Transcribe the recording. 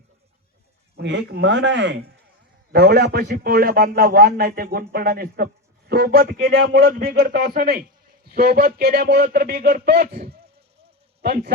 मग एक म्हण आहे, ढवळ्यापाशी पवळ्या बांधला वाण नाही ते गुणपडा नसतं. सोबत केल्यामुळेच बिघडतो असं नाही, सोबत केल्यामुळं तर बिघडतोच, पण.